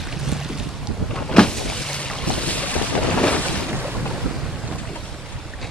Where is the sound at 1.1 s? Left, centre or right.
Left.